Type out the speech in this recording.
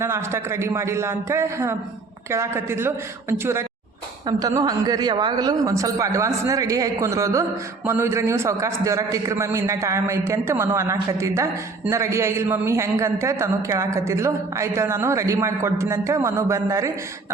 ನಾಷ್ಟಕ್ಕೆ ರೆಡಿ ಮಾಡಿಲ್ಲ ಅಂತೇಳಿ ಕೇಳಾಕತ್ತಿದ್ಲು. ಒಂಚೂರ ನಮ್ಮ ತನು ಹಂಗರಿ, ಯಾವಾಗಲೂ ಒಂದು ಸ್ವಲ್ಪ ಅಡ್ವಾನ್ಸ್ನ ರೆಡಿ ಆಗಿ ಕುಂದ್ರೋದು. ಮನು ಇದ್ರೆ ನೀವು ಸಾವ್ಕಾಸ್ ದೇವ್ರ ತಿಕ್ರಿ ಮಮ್ಮಿ, ಇನ್ನೂ ಟೈಮ್ ಐತಿ ಅಂತ ಮನು ಅನ್ನಕತ್ತಿದ್ದ. ಇನ್ನೂ ರೆಡಿ ಆಗಿಲ್ಲ ಮಮ್ಮಿ, ಹೆಂಗೆ ಅಂತೇಳಿ ತನು ಕೇಳಾಕತ್ತಿದ್ಲು. ಆಯ್ತು, ನಾನು ರೆಡಿ ಮಾಡಿಕೊಡ್ತೀನಿ ಅಂತೇಳಿ ಮನು ಬಂದಾರಿ.